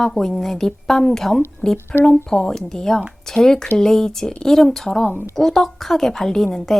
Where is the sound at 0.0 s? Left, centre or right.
Centre.